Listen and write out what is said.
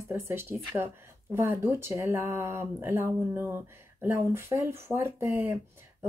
Să știți că vă aduce la un fel foarte